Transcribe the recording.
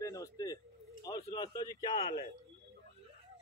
नमस्ते। और श्रीवास्तव जी क्या हाल है?